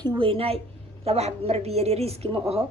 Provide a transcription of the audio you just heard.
Kii weynaay laba xab marbi yaryariiskii ma aho.